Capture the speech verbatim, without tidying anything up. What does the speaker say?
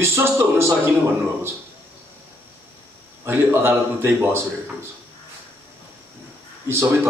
विश्वस्त हुन सकिन भन्नुभएको छ। अहिले अदालतमा त्यही बहस भइरहेको छ। यी सबै।